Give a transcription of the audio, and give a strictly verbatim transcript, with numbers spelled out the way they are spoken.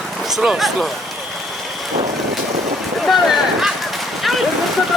Slow slow.